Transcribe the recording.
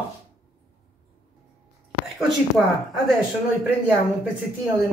Eccoci qua, adesso noi prendiamo un pezzettino del